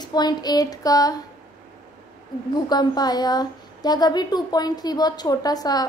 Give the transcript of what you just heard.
6.8 का भूकंप आया, या कभी 2.3 बहुत छोटा सा।